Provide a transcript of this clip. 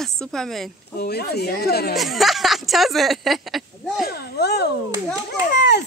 Superman. Oh, Tarzan. No. Yes.